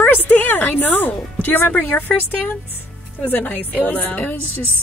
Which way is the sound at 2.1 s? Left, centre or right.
Centre.